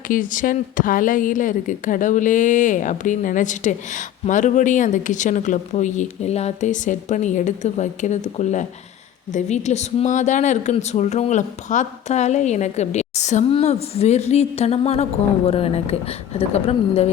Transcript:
Kitchen தலைகீழ இருக்குது கடவுளே அப்படின்னு நினச்சிட்டு மறுபடியும் அந்த கிச்சனுக்குள்ளே போய் எல்லாத்தையும் செட் பண்ணி எடுத்து வைக்கிறதுக்குள்ளே இந்த வீட்டில் சும்மா தானே இருக்குன்னு சொல்கிறவங்கள பார்த்தாலே எனக்கு அப்படியே செம்ம வெறித்தனமான கோவம் வரும் எனக்கு. அதுக்கப்புறம் இந்த.